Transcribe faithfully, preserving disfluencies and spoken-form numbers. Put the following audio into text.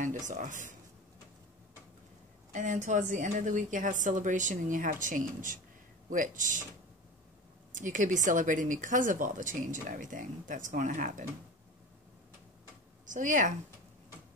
Is off. And then towards the end of the week, you have celebration and you have change, which you could be celebrating because of all the change and everything that's going to happen. So yeah.